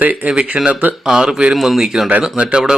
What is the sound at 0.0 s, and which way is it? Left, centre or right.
Speech, right.